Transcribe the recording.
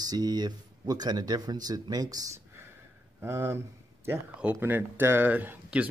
See if what kind of difference it makes. Yeah, hoping it gives